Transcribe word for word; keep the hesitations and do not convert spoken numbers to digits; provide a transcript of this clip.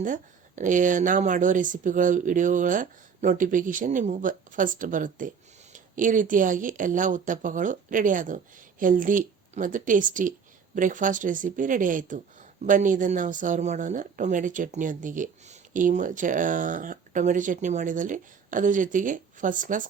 ನಾ ಮಾಡೋ ರೆಸಿಪಿಗಳ ವಿಡಿಯೋಗಳ ನೋಟಿಫಿಕೇಷನ್ ನಿಮಗೆ ಬ ಫಸ್ಟ್ ಬರುತ್ತೆ. ಈ ರೀತಿಯಾಗಿ ಎಲ್ಲ ಉತ್ತಪ್ಪಗಳು ರೆಡಿ ಆದವು. ಹೆಲ್ದಿ ಮತ್ತು tasty breakfast recipe ready ಆಯಿತು. ಬನ್ನಿ, ಇದನ್ನು ನಾವು ಸರ್ವ್ ಮಾಡೋಣ ಟೊಮೆಟೊ ಚಟ್ನಿಯೊಂದಿಗೆ. ಈ ಮ ಚ ಟೊಮೆಟೊ ಚಟ್ನಿ ಮಾಡಿದಲ್ಲಿ ಅದ್ರ ಜೊತೆಗೆ ಫಸ್ಟ್ ಕ್ಲಾಸ್.